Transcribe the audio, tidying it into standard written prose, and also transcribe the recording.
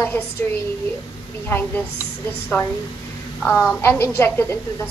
History behind this story and injected into the